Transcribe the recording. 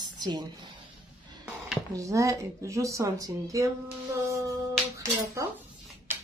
60 زائد 2 سنتيم ديال الخياطة.